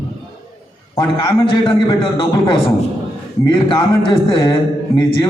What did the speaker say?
వాడిని కామెంట్ చేయడానికి పెట్టారు డబ్బుల కోసం. మీరు కామెంట్ చేస్తే మీ జీవితం.